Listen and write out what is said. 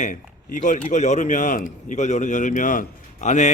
이걸 열으면 안에.